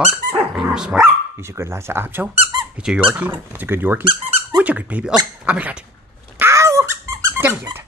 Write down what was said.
Are you a smart dog? He's a good Lhasa Apso. He's a Yorkie. He's a good Yorkie. Oh, it's a good baby. Oh, oh my God. Ow! Come here.